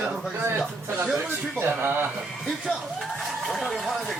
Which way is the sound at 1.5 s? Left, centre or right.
Right.